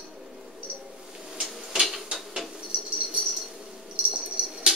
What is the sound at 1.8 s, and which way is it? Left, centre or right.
Dishes, centre.